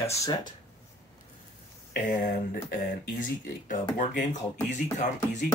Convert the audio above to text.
Set and an easy board game called Easy Come, Easy.